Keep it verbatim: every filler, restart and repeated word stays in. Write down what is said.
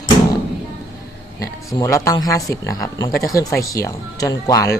เนี่ยสมมติเราตั้ง ห้าสิบ นะครับ มันก็จะขึ้นไฟเขียวจนกว่า